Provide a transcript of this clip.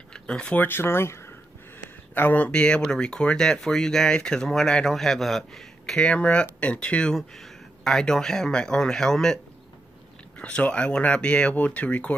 Unfortunately, I won't be able to record that for you guys because one, I don't have a camera, and two, I don't have my own helmet. So I will not be able to record.